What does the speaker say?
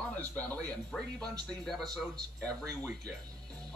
Family and Brady Bunch themed episodes every weekend.